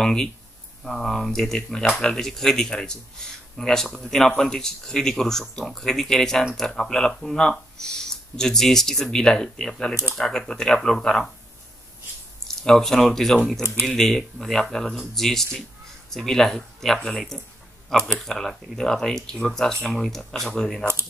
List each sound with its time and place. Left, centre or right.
0.0 s speech: centre
12.6 s speech: centre
13.6 s speech: right
13.8 s speech: centre